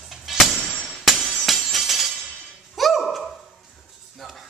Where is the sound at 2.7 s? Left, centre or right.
Centre.